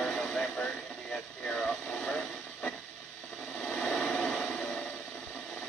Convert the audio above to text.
November India Sierra, over.